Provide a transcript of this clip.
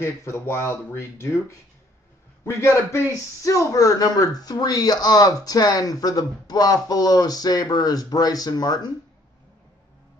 For the Wild, Reid Duke. We've got a base silver numbered 3 of 10 for the Buffalo Sabres, Bryson Martin.